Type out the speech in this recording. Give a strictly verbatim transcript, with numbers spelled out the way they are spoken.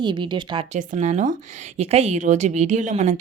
ఈ video start చేస్తున్నాను. ఇక ఈరోజు వీడియోలో మనం